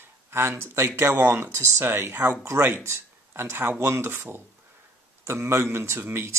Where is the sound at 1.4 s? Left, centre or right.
Right.